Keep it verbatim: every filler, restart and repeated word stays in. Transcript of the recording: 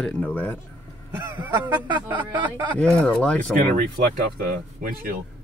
I didn't know that. Oh, really? Yeah, the lights It's gonna on. reflect off the windshield.